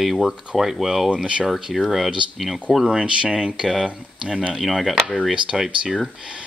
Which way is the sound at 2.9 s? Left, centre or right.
Right.